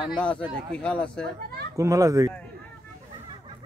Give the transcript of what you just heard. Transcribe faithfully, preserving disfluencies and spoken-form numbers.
আছে, ঢেঁকীশাল আছে। কোনফালে আছে?